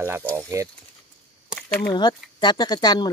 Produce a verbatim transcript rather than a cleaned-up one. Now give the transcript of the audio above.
ลักออกเห็ด แต่มือเขาจับจักจั่นมื้อ